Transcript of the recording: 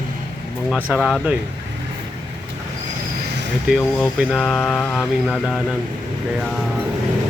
Mga sarado eh. Ito yung open na aming nadaanan. Kaya.